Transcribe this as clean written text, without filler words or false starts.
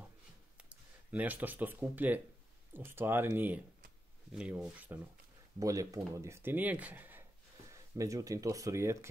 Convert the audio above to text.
Nešto što skuplje u stvari nije uopšteno bolje puno od jeftinijeg. Međutim, to su rijetke.